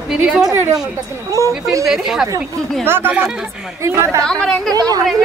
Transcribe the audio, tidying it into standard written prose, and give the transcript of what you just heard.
We feel very happy. தாமரை எங்க? தாமரை.